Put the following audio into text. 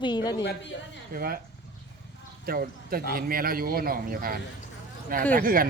ปีแล้วนี่ คือว่า เจ้าจะเห็นแม่เราอยู่ว่าน้องมีพานหน้าตาคือกัน